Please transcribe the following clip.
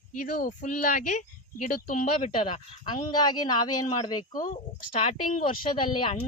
ಇದು ಫುಲ್ಲಾಗಿ ಗಿಡದ ತುಂಬ ಬಿಟ್ಟದ. ಹಂಗಾಗಿ ನಾವೇನು ಮಾಡಬೇಕು, ಸ್ಟಾರ್ಟಿಂಗ್ ವರ್ಷದಲ್ಲಿ ಹಣ್ಣು.